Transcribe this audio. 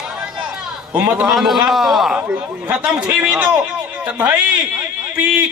امت مان مغالطو ختم ٿي ويندو ته ڀئي پيء۔